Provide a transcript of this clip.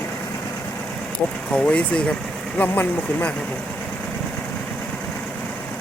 กบเขาไว้ซื้อครับลำมันบ่ขึ้นมากครับผม